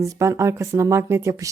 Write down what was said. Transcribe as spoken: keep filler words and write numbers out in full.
Ben arkasına magnet yapıştırdım.